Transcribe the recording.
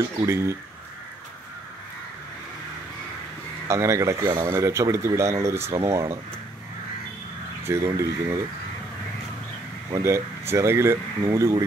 കുടുങ്ങി അങ്ങനെ കിടക്കുകയാണ്. അവനെ രക്ഷപ്പെടുത്തി വിടാനുള്ളൊരു ശ്രമമാണ് ചെയ്തുകൊണ്ടിരിക്കുന്നത്. അവന്റെ ചിറകിൽ നൂല്.